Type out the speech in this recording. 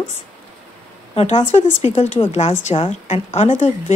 Now transfer this pickle to a glass jar and another